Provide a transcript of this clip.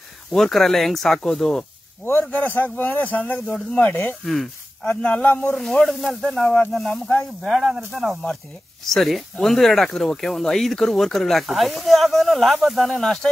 ಓರ್ಕರ ಎಲ್ಲ ಹೆಂಗ್ ಸಾಕೋದು? ಓರ್ಕರ ಸಾಕ್ಬೇಕಂದ್ರೆ ಸಣ್ಣಗೆ ದೊಡ್ಡದು ಮಾಡಿ ಅದನ್ನೆಲ್ಲ ಮೂರು ನೋಡಿದ್ಮೇಲೆ ನಾವು ಅದನ್ನ ನಮ್ಗಾಗಿ ಬೇಡ ಅಂದ್ರೆ ನಾವು ಮಾಡ್ತೀವಿ. ಸರಿ, ಒಂದು ಎರಡು ಹಾಕಿದ್ರೆ ಓಕೆ, ಒಂದು 5 ಕರು ಓರ್ಕರುಗಳು ಹಾಕ್ಬೇಕು. 5 ಹಾಕಿದ್ರು ಲಾಭ ತಾನೇ, ನಷ್ಟ.